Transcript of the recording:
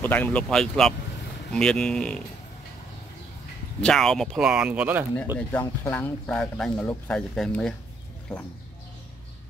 កដាញ់ម្លប់ហើយធ្លាប់មានចោលមកប្លន់គាត់ណា អ្នកដែលចង់ខ្លាំងប្រើក្តាញ់ម្លប់ខ្សែចកេះមាសខ្លាំង។